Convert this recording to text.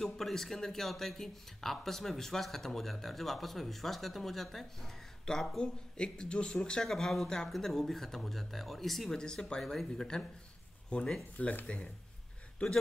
ऊपर इसके अंदर क्या होता है कि आपस में विश्वास खत्म हो जाता है, और जब आपस में विश्वास खत्म हो जाता है तो आपको एक जो सुरक्षा का भाव होता है आपके अंदर वो भी खत्म हो जाता है, और इसी वजह से पारिवारिक विघटन होने लगते हैं। तो जब